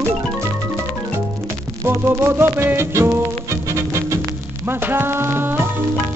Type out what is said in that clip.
Boto, boto, pecho, masa.